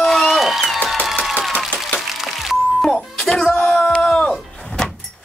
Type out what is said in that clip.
もう来てるぞー。